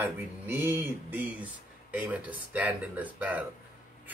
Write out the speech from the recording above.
We need these, amen, to stand in this battle.